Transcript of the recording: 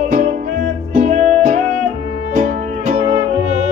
Lo que siento yo.